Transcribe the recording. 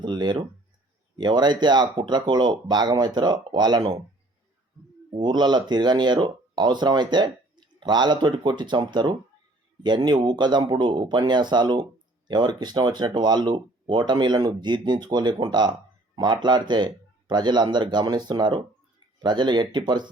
లేరు. ఎవరైతే ఆ కుట్రకులో భాగమవుతారో వాళ్ళను ఊర్లలో తిరగనియరు. అవసరమైతే రాళ్ళతోటి కొట్టి చంపుతారు. ఇవన్నీ ఊకదంపుడు ఉపన్యాసాలు, ఎవరికి ఇష్టం వచ్చినట్టు వాళ్ళు ఓటమిలను జీర్ణించుకోలేకుండా మాట్లాడితే ప్రజలు అందరు గమనిస్తున్నారు. ప్రజలు ఎట్టి పరిస్థితుల్లో.